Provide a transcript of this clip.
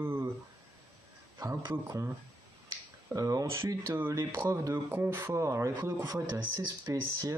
Un peu con. Ensuite, l'épreuve de confort. Alors l'épreuve de confort était assez spéciale.